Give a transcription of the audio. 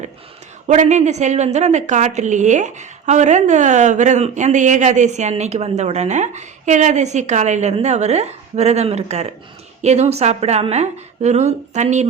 உடனே இந்த செல்வந்தர் அந்த காட்டுலேயே அவர் அந்த விரதம், அந்த ஏகாதசி அன்னைக்கு வந்த உடனே ஏகாதசி காலையிலேருந்து அவர் விரதம் இருக்கார். எதுவும் சாப்பிடாம வெறும் தண்ணீர்.